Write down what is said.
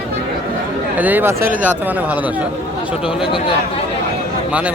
এই যে এই বাচ্চাগুলি যাতে মানে ভালো দর্শক, ছোট হলে কিন্তু মানে।